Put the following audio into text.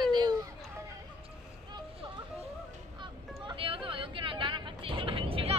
내려서 여기랑 나랑 같이.